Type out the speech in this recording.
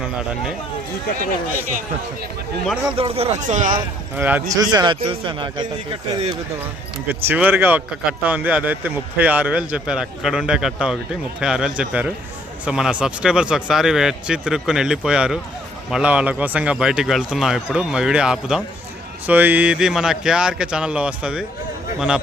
ఉన్నాడు అన్ని. మనసులు తోడుతారు. అది చూసాను, అది చూసాను, ఆ కట్ట చూసాను. ఇంకా చివరిగా ఒక్క కట్ట ఉంది, అదైతే 36,000 చెప్పారు. అక్కడ ఉండే కట్ట ఒకటి 36,000 చెప్పారు. సో మన సబ్స్క్రైబర్స్ ఒకసారి వచ్చి తిరుక్కుని వెళ్ళిపోయారు. మళ్ళీ వాళ్ళ కోసంగా బయటికి వెళ్తున్నాం ఇప్పుడు. మా వీడియో ఆపుదాం. సో ఇది మన కేఆర్కే ఛానల్లో వస్తుంది. మన.